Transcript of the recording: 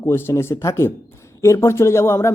Question এসে থাকে। এরপর চলে যাব আমরা।